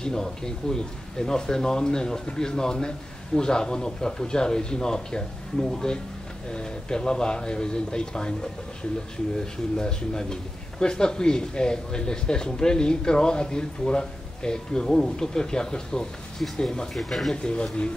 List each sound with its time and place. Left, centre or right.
0.0 s a man's voice: centre
9.8 s a man's voice: centre
16.9 s speech: centre
17.3 s a man's voice: left